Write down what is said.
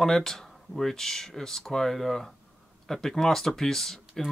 On it, which is quite a epic masterpiece in